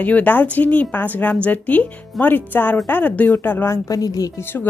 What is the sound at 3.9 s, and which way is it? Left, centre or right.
Speech, left.